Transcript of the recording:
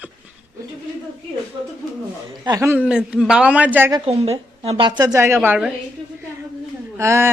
এখন বাবা মায়ের জায়গা কমবে, বাচ্চার জায়গা বাড়বে। হ্যাঁ।